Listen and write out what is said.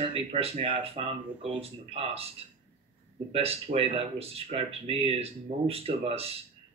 Certainly, personally, I have found with goals in the past, the best way that was described to me is most of us